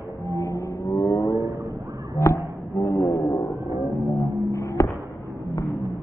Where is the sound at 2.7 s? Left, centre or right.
Left.